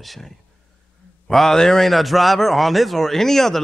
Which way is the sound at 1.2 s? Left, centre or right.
Centre.